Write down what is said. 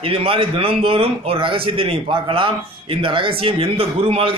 இது மாதிரி தினந்தோறும் ஒரு ரகசியத்தை நீங்கள் பார்க்கலாம். இந்த ரகசியம் எந்த குருமாளுக்கும்.